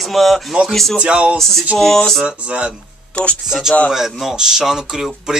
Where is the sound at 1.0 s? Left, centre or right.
Right.